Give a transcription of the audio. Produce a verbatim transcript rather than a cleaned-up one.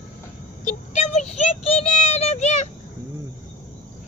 कितने मुझसे कीड़े लगे। हम्म।